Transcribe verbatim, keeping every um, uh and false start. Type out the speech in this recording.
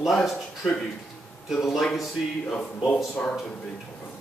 Last tribute to the legacy of Mozart and Beethoven.